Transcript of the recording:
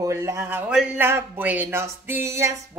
Hola, hola, buenos días.